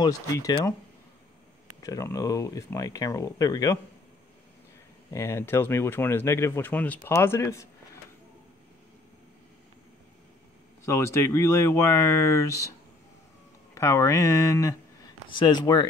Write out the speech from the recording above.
Detail, which I don't know if my camera will, there we go. And tells me which one is negative, which one is positive. Solid state relay wires, power in, says where